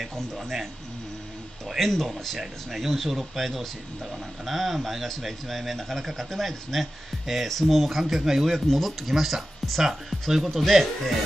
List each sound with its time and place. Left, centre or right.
0.0 s speech: centre
1.8 s speech: centre
8.6 s speech: centre